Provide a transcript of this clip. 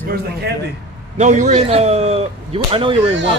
Where's the candy? No, you were in. I know you were in one.